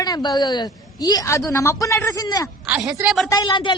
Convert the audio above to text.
ಈ ಅದು ನಮ್ಮ ಅಪ್ಪನ ಅಡ್ರೆಸ್ ಇಂದ ಆ ಹೆಸರೇ ಬರ್ತಾ ಇಲ್ಲ ಅಂತ ಹೇಳಿ.